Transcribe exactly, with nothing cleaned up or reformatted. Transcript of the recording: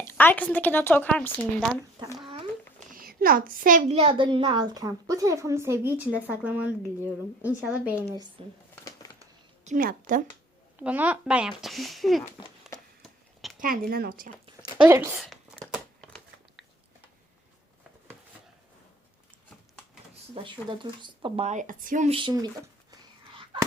Arkasındaki notu okar mısın yeniden? Tamam. Not. Sevgili Adalina Alkan. Bu telefonu sevgi içinde saklamanı diliyorum. İnşallah beğenirsin. Kim yaptı? Bunu ben yaptım. Kendine not yap. Evet. Su da şurada dursun da bari atıyormuşum bir de.